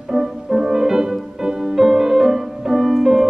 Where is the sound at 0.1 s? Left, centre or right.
Centre.